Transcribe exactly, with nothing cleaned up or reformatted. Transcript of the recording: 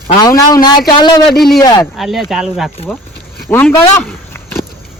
આવું ના આવું ના ચાલે વડીલ યાર. આ લે, ચાલુ રાખવું હો. આમ કરો.